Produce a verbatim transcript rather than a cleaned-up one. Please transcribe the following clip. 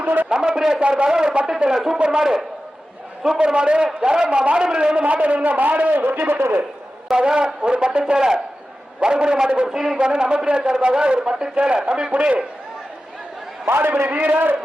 நம்ம பிரியா சார்பாக ஒரு பட்டு சேலை. சூப்பர் மாடு, சூப்பர் மாடு. யாரோ மா- மாடு பிரிவு வந்து மாட்டை நிறுங்க. மாடு வெற்றி பெற்றது. ஒரு பட்டு சேலை. வரக்கூடிய மாட்டுக்கு ஒரு சீலிங் பண்ணு. நம்ம பிரியா சார்பாக ஒரு பட்டு சேலை. தம்பி புடி. மாடுபிடி வீரர்.